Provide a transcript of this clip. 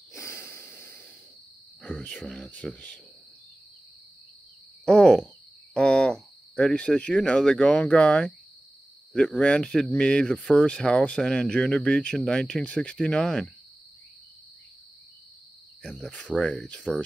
Who's Francis? Oh, Eddie says, you know, the gone guy that rented me the first house on Anjuna Beach in 1969. And the phrase, first